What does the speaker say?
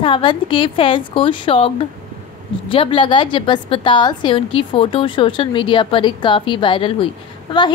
सावंत के फैंस को शॉक्ड जब लगा जब अस्पताल से उनकी photo social media पर काफ़ी वायरल हुई। वहीं।